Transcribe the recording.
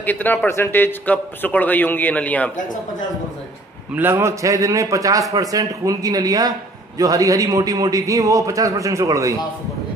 कितना परसेंटेज कब सिकुड़ गई होंगी ये नलियाँ आपको? 50%। लगभग 6 दिन में 50% खून की नलियाँ जो हरी हरी मोटी मोटी थी वो 50% सिकुड़ गई।